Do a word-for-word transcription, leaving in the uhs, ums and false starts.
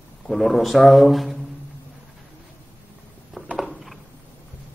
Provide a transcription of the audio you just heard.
Color rosado.